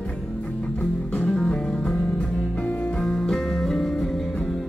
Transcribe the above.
(no speech)